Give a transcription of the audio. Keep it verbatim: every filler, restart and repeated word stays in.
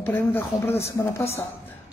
O prêmio da compra da semana passada.